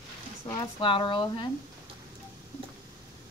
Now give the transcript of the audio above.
So last lateral ahead.